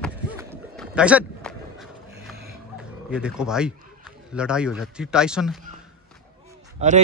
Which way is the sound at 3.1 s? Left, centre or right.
Centre.